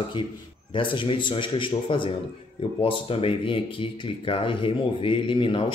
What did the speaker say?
Aqui dessas medições que eu estou fazendo. Eu posso também vir aqui, clicar e remover, eliminar os